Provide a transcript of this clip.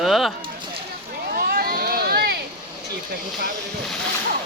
อ ฉีบใส่ภูฟ้าไปเลยลูก